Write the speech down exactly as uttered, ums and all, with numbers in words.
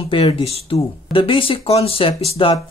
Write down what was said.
Compare these two. The basic concept is that